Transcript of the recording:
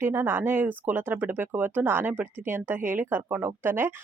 ನಾನೇ ಸ್ಕೂಲ್ ಹತ್ರ ಬಿಡಬೇಕು, ಇವತ್ತು ನಾನೇ ಬಿಡ್ತೀನಿ ಅಂತ ಹೇಳಿ ಕರ್ಕೊಂಡು ಹೋಗ್ತಾನೆ.